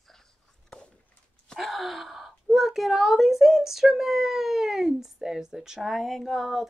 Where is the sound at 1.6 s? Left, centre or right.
Centre.